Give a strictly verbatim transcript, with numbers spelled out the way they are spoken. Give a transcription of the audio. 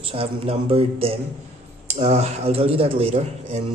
So I've numbered them. Uh, I'll tell you that later in.